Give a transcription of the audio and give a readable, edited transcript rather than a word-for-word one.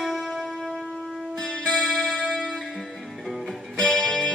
(no speech)